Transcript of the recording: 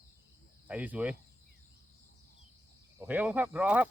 ใส่สวย โอเคครับผมครับรอครับ